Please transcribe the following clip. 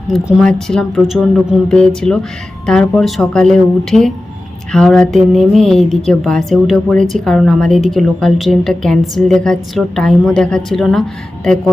ঘুমাচ্ছিলাম, প্রচণ্ড ঘুম পেয়েছিল। তারপর সকালে উঠে হাওড়াতে নেমে এইদিকে বাসে উঠে পড়েছি, কারণ আমাদের এদিকে লোকাল ট্রেনটা ক্যান্সেল দেখাচ্ছিলো, টাইমও দেখাচ্ছিলো না, তাই।